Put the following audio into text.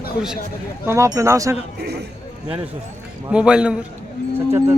करू शकता. मामा, आपलं नाव सांगा. ज्ञानेश्वर. Mobile number? 77.